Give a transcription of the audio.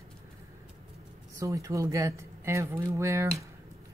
So it will get everywhere.